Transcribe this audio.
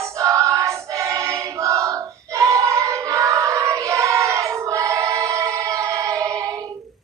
Star-Spangled Banner yet wave?